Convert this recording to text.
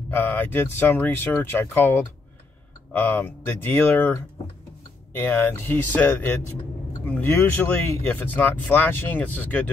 I did some research. I called the dealer, and he said it's usually, if it's not flashing, it's as good to